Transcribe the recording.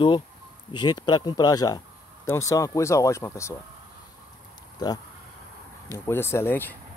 Gente para comprar já. Então isso é uma coisa ótima, pessoal. Tá? Uma coisa excelente.